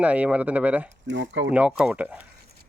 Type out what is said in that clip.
ഈ മരത്തിന്റെ പേര്? നോക്കൗട്ട്. നോക്കൗട്ട്.